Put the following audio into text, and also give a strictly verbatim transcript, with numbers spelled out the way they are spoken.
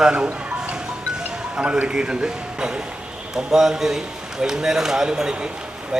ദാനവും നമ്മൾ ഒരുക്കിയിട്ടുണ്ട്. ഒമ്പതാം തീയതി വൈകുന്നേരം നാല് മണിക്ക്.